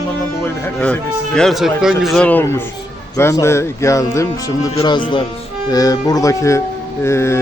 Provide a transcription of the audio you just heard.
Dolayı da herkese Evet, ve sizlere ayrıca gerçekten güzel olmuş. teşekkür ediyoruz. Çok sağ olun. Ben de geldim. Şimdi biraz da buradaki